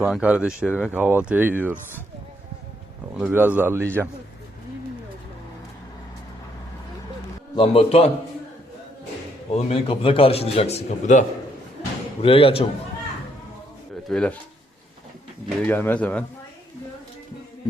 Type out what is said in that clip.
Batuhan kardeşlerime kahvaltıya gidiyoruz. Onu biraz darlayacağım. Lan Batuhan. Oğlum beni kapıda karşılayacaksın, kapıda. Buraya gel çabuk. Evet beyler. Geri gelmez hemen.